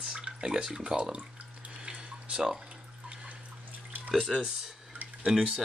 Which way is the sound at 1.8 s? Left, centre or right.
Right.